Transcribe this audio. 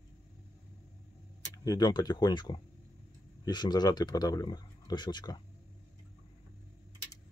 Идем потихонечку. Ищем зажатые, продавливаем их до щелчка.